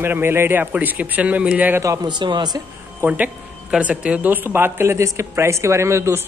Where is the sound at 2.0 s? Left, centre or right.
Right.